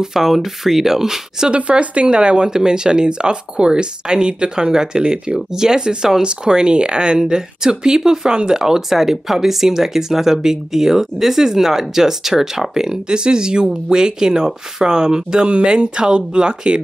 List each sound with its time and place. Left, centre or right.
0.0 s speech: centre
1.5 s speech: right